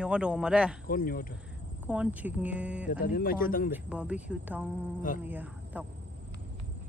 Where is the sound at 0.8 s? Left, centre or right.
Left.